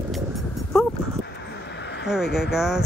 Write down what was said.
Boop. There we go, guys.